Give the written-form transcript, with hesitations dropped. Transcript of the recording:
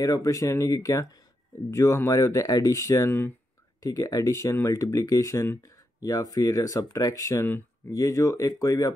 Operation यानी कि क्या, जो हमारे होते हैं एडिशन, ठीक है, एडिशन, मल्टीप्लिकेशन या फिर सब्ट्रैक्शन, ये जो एक कोई भी।